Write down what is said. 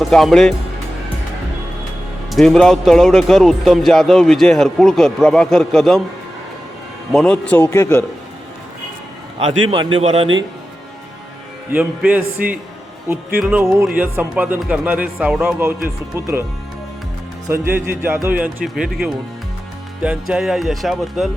कांबळे, भीमराव तळवडेकर, उत्तम जाधव, विजय हरकुळकर, प्रभाकर कदम, मनोज चौकेकर आदी मान्यवरांनी MPSC उत्तीर्ण होऊन यश संपादन करणारे सावडाव गावचे सुपुत्र संजयजी जाधव यांची भेट घेऊन त्यांच्या या यशाबद्दल.